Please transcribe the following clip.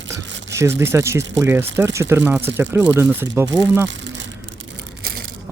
66 поліестер, 14 акрил, 11 бавовна.